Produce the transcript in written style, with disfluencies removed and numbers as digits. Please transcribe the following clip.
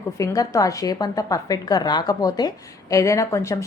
ఫింగర్తో ఆ షేప్ అంతా పర్ఫెక్ట్గా రాకపోతే ఏదైనా కొంచెం.